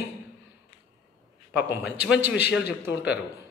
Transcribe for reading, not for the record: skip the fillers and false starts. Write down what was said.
పాపం మంచి మంచి విషయాలు చెప్తూ ఉంటారు.